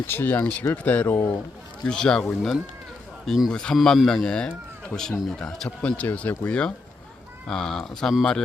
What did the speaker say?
정치 양식을 그대로 유지하고 있는 인구 3만 명의 도시입니다. 첫 번째 요새고요. 산마리노.